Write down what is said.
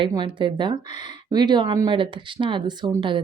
ಮಾಡ್ತಾಯಿದ್ದ. Video on ಮಾಡಿದ ತಕ್ಷಣ ಅದು ಸೌಂಡ್ ಆಗುತ್ತೆ.